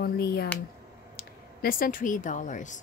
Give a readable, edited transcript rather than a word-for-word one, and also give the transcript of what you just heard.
Only less than $3.